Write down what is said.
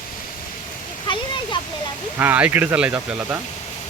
खाली जायचे आपल्याला अजून. हां, इकडे चालायचं आपल्याला आता.